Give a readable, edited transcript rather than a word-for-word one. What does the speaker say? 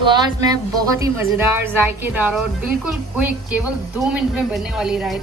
तो आज मैं बहुत ही मज़ेदार, जायकेदार और बिल्कुल क्विक, केवल 2 मिनट में बनने वाली रायता।